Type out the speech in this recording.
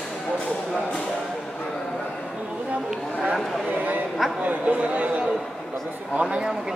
Hah? Oh, nanya mungkin.